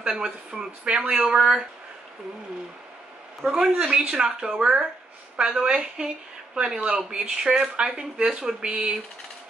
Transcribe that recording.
Then with from family over. Ooh. We're going to the beach in October, by the way. Planning a little beach trip. I think this would be